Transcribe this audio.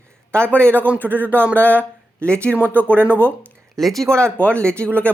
তারপরে এরকম ছোটো ছোটো আমরা লেচির মতো করে নেবো। লেচি করার পর লেচিগুলোকে।